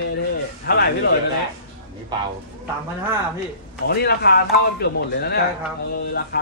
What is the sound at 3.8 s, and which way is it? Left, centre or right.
Speech, left.